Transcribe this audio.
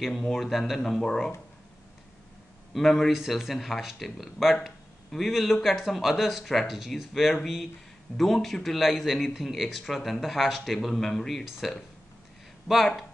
More than the number of memory cells in Hashtable. But we will look at some other strategies where we don't utilize anything extra than the hash table memory itself. But